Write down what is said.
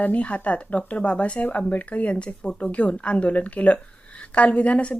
हातात डॉ. बाबासाहेब आंबेडकर यांचे फोटो घेऊन आंदोलन केलं. काल विधानसभेत.